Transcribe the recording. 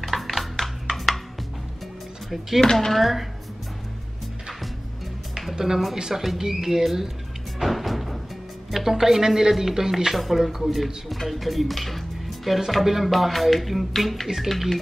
Isa kay Kimor. Ito namang isa kay Gigil. Itong kainan nila dito, hindi siya color-coded. So, kahit kanino siya. Pero sa kabilang bahay, yung pink is kay Gigil.